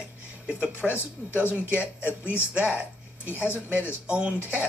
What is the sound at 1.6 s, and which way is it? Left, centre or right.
Speech, right.